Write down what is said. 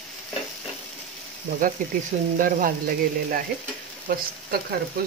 बघा किती सुंदर भाजलं गेलेलं आहे, मस्त खरपूस.